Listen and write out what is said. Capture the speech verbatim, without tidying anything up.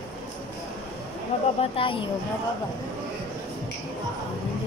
Bababa tayo, bababa.